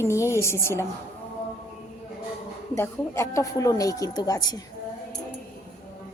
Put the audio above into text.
নিয়েই এসেছিলাম। দেখো একটা ফুলও নেই কিন্তু গাছে।